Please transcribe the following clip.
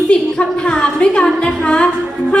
10 คำถามด้วยกันนะคะ